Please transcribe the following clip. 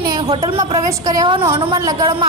હોટલમાં પ્રવેશ કર્યા હોવાનું અનુમાન લગાડવામાં.